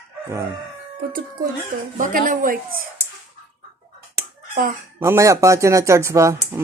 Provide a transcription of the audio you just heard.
Yan. Putot ko ito. Baka na works. Pa. Mamaya pa, charge pa.